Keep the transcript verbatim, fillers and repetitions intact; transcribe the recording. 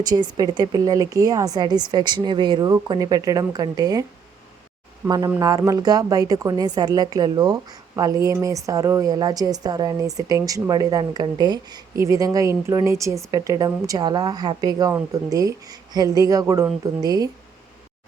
చేసి పెడితే పిల్లలకి ఆ సాటిస్ఫాక్షనే వేరు కొని పెట్టడం కంటే. మనం నార్మల్గా బయట కొనే సెర్లాక్లలో వాళ్ళు ఏమేస్తారో, ఎలా చేస్తారో అనేసి టెన్షన్ పడేదానికంటే ఈ విధంగా ఇంట్లోనే చేసి పెట్టడం చాలా హ్యాపీగా ఉంటుంది, హెల్తీగా కూడా ఉంటుంది.